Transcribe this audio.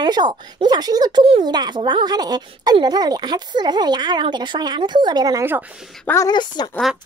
受。你想是一个中医大夫，然后还得摁着他的脸，还呲着他的牙，然后给他刷牙，他特别的难受。然后他就醒了。